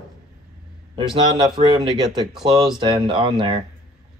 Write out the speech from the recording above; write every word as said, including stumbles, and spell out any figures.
There's not enough room to get the closed end on there.